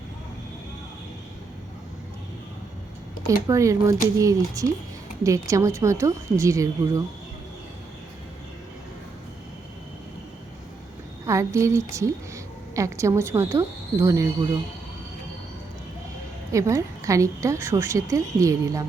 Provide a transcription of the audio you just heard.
এরপর এর মধ্যে দিয়ে দিচ্ছি 1.5 চামচ মতো জিরের গুঁড়ো, আর দিয়ে দিচ্ছি 1 চামচ মতো ধনের গুঁড়ো। এবার খানিকটা সর্ষের তেল দিয়ে দিলাম।